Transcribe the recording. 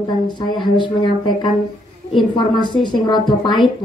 Dan saya harus menyampaikan informasi sing rada pahit.